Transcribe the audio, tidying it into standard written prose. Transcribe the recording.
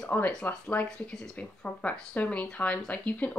On its last legs because it's been frogged back so many times. Like, you can